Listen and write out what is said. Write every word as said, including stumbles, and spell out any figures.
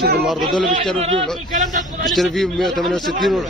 شوف النهارده دول بيشتروا فيه بيشتروا فيه ب مية وتمانية وستين.